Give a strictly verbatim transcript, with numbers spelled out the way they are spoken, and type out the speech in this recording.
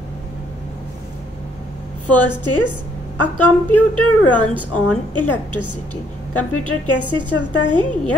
First is a computer runs on electricity. Computer कैसे चलता है? यह